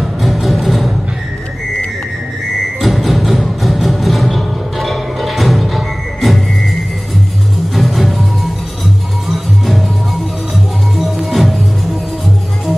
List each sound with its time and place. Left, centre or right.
0.0 s music: centre
2.8 s music: centre
7.7 s music: centre
10.5 s music: centre